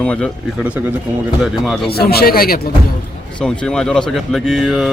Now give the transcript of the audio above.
माझ्या इकडं सगळं जखम वगैरे झाली मागं वगैरे. संशय काय घेतला तुझ्यावर? संशय माझ्यावर असं घेतलं की.